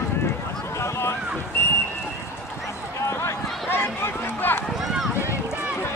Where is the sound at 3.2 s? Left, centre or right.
Left.